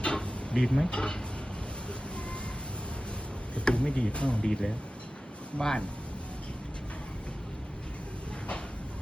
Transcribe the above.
ดีดไหม ประตูไม่ดีดอ้าวดีดแล้ว บ้าน